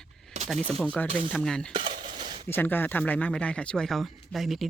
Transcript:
ตอนนี้สมพงษ์ก็เร่งทำงาน ดิฉันก็ทำอะไรมากไม่ได้ค่ะ ช่วยเขาได้นิดๆ